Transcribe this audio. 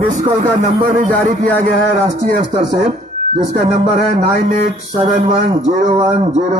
Miss call का number भी जारी किया गया है राष्ट्रीय स्तर से, जिसका नंबर है 987101।